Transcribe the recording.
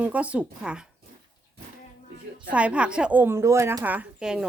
ก็สุกค่ะ ใส่ผักชะอมด้วยนะคะ แกงหน่อ